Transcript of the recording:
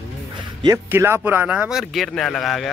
ये किला पुराना है मगर गेट नया लगाया गया।